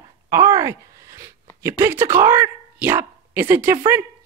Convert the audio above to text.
Alright. You picked a card? Yep. Is it different?